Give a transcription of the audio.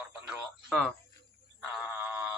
ಅವ್ರು ಬಂದ್ರು.